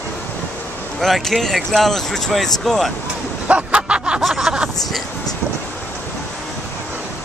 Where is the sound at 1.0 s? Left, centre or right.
Centre.